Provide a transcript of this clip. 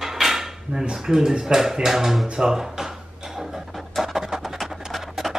And then screw this back down on the top.